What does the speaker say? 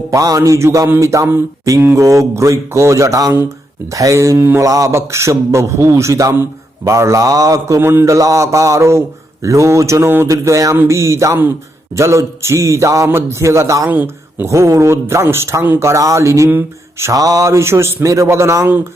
পাণিযুগাম্বিতাম পিঙ্গোগ্রৈক্যজটাং ধ্যান্মলাবক্ষভূষিতাম বার্লাকমণ্ডলাকার লোচনত্রিতয়াম্বিতাম জলোচ্চিতা মধ্যগতাং ঘোরোদ্রাংষ্ঠাং করালিনীম সাবিশুস্মির্বদনাং।